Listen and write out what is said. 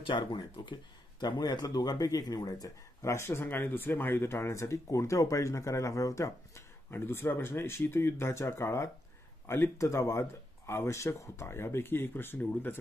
4 गुण आहेत. ओके, त्यामुळे यातला दोघांपैकी एक निवडायचा आहे. राष्ट्रसंघाने दुसरे महायुद्ध टाळण्यासाठी कोणत्या उपाययोजना करायला हव्या होत्या? आणि दुसरा प्रश्न आहे, शीतयुद्धाच्या काळात अलिप्ततावाद आवश्यक होता. यापैकी एक प्रश्न निवडून त्याचं